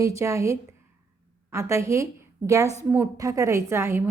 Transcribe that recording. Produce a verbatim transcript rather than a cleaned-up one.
घ्यायचे आहेत. आता हे गॅस मोठा करायचा आहे.